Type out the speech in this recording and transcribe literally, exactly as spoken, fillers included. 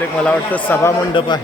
एक मला वाटतं सभा मंडप आहे.